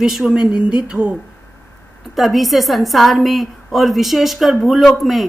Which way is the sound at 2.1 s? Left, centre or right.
Centre.